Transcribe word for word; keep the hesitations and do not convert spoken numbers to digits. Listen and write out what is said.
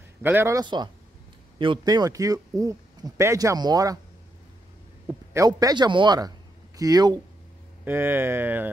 Galera, olha só. Eu tenho aqui o pé de amora. É o pé de amora que eu é,